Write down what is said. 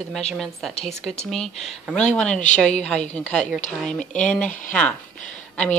The measurements that taste good to me. I'm really wanting to show you how you can cut your time in half.